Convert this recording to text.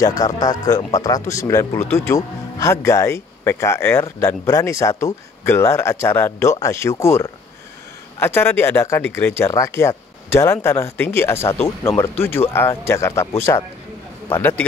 Jakarta ke-497, Hagai, PKR, dan Berani Satu gelar acara doa syukur. Acara diadakan di Gereja Rakyat, Jalan Tanah Tinggi A1, nomor 7A, Jakarta Pusat, pada